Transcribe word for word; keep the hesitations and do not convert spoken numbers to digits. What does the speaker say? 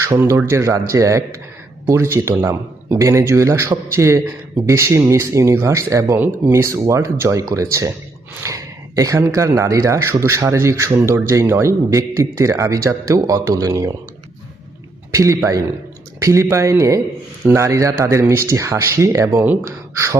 সৌন্দর্যের রাজ্যে এক পরিচিত নাম। ভেনেজুয়েলা সবচেয়ে বেশি মিস ইউনিভার্স এবং মিস ওয়ার্ল্ড জয় করেছে। এখানকার নারীরা শুধু শারীরিক সৌন্দর্যেই নয়, ব্যক্তিত্বের আভিজাত্যেও অতুলনীয়। ফিলিপাইন। ফিলিপাইনে নারীরা তাদের মিষ্টি হাসি এবং।